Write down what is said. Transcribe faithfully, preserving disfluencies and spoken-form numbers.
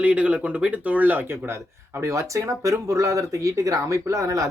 முதலீடுகளை கொண்டு போயிட்டு தொழிலில் வைக்கக்கூடாது. அப்படி வச்சீங்கன்னா பெரும் பொருளாதாரத்தை ஈட்டுகிற அமைப்பில். அதனால்.